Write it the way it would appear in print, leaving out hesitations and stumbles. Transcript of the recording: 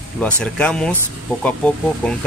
Lo acercamos poco a poco con